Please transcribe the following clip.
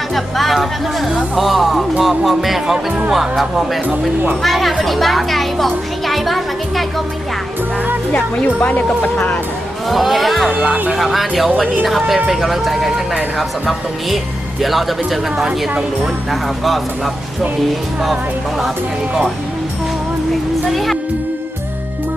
กลับบ้านนะคะก็เหลือเราสอง พ่อแม่เขาเป็นห่วงครับพ่อแม่เขาเป็นห่วง ไม่ค่ะพอดีบ้านไกลบอกให้ย้ายบ้านมาใกล้ๆก็ไม่ย้ายนะคะ อยากมาอยู่บ้านเดียวกับประธานอะ พ่อแม่เขารักนะครับเดี๋ยววันนี้นะครับเป็นกำลังใจกันข้างในนะครับสำหรับตรงนี้ เดี๋ยวเราจะไปเจอกันตอนเย็นตรงนู้นนะครับ ก็สำหรับช่วงนี้ก็คงต้องลาไปแค่นี้ก่อน สวัสดีค่ะ